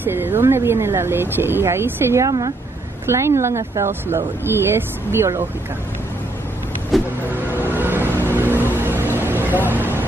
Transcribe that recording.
De dónde viene la leche, y ahí se llama Klein Langenfelslo y es biológica.